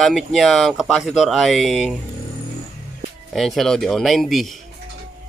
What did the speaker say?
Gamit niyang capacitor ay ayan siya, Lodi, oh, 9D.